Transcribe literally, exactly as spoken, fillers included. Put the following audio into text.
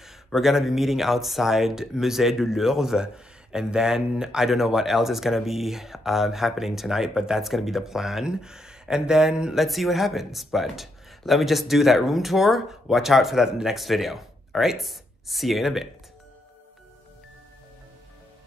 We're gonna be meeting outside Musée du Louvre, and then I don't know what else is gonna be um, happening tonight, but that's gonna be the plan. And then let's see what happens. But let me just do that room tour. Watch out for that in the next video. All right, see you in a bit.